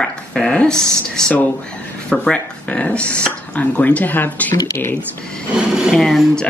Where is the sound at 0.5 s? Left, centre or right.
Centre.